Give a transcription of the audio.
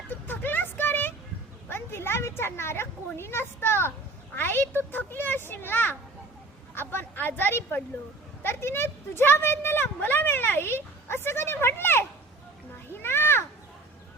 तू थकलास का रे? पण तिला विचारणार कोणी नसतं, आई, तू थकली असशील ना? आपण आजारी पडलो तर तिने तुझ्या वेदनेला मला वेळ नाही असं कधी म्हटलंय? नाही ना.